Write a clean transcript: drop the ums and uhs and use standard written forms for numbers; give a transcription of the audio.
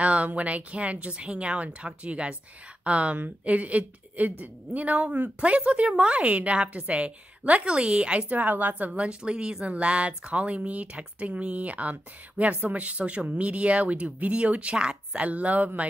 When I can't just hang out and talk to you guys. It plays with your mind, I have to say. Luckily, I still have lots of lunch ladies and lads calling me, texting me. We have so much social media. We do video chats. I love my